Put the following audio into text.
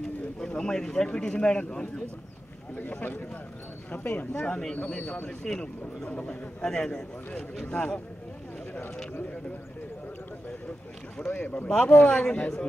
అమ్మ, ఇది ZPTC madam. స్వామి scene. అదే అదే బాబు అది.